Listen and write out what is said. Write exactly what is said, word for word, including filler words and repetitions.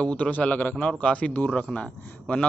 कबूतरों से अलग रखना और काफ़ी दूर रखना है, वरना।